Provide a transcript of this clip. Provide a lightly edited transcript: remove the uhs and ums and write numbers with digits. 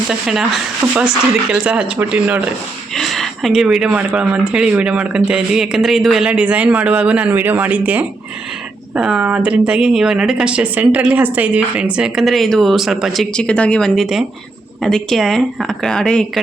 ತಕ್ಷಣ ಫಸ್ಟ್ ಇದು ಕೆಲಸ ಹಚ್ಬಿಟ್ಟಿನಿ ನೋಡ್ರಿ. ಹಾಗೆ ವೀಡಿಯೋ ಮಾಡ್ಕೊಳಮ್ಮ ಅಂಥೇಳಿ ವೀಡಿಯೋ ಮಾಡ್ಕೊತಾ ಇದ್ವಿ. ಯಾಕಂದರೆ ಇದು ಎಲ್ಲ ಡಿಸೈನ್ ಮಾಡುವಾಗ ನಾನು ವೀಡಿಯೋ ಮಾಡಿದ್ದೆ. ಅದರಿಂದಾಗಿ ಇವಾಗ ನಡುಕಷ್ಟೇ ಸೆಂಟ್ರಲ್ಲಿ ಹಚ್ತಾ ಇದ್ದೀವಿ ಫ್ರೆಂಡ್ಸ್. ಯಾಕಂದರೆ ಇದು ಸ್ವಲ್ಪ ಚಿಕ್ಕ ಚಿಕ್ಕದಾಗಿ ಬಂದಿದೆ, ಅದಕ್ಕೆ ಆ ಕಡೆ ಈ ಕಡೆ.